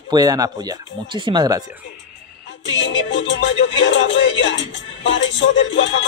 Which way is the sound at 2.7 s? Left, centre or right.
Left.